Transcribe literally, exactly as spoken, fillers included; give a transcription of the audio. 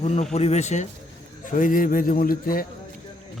পূর্ণ পরিবেশে শহীদের বেদিমূলিতে।